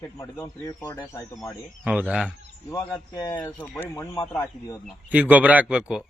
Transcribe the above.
ಮಾಡಿದ್ದು ಒಂದು 3-4 ಡೇಸ್ ಆಯ್ತು ಮಾಡಿ. ಹೌದಾ? ಇವಾಗ ಅದಕ್ಕೆ ಸ್ವಲ್ಪ ಬರೀ ಮಣ್ಣು ಮಾತ್ರ ಹಾಕಿದೀವಿ ಅದನ್ನ. ಈಗ ಗೊಬ್ಬರ ಹಾಕ್ಬೇಕು.